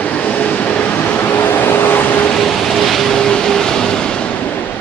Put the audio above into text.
(no speech)